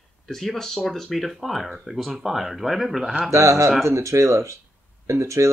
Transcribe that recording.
Does he have a sword that's made of fire, that goes on fire? Do I remember that happening? That happened in the trailers. In the trailer.